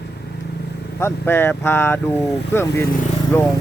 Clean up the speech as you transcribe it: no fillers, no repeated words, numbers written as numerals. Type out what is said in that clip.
ท่านแปรพาดูเครื่องบินลง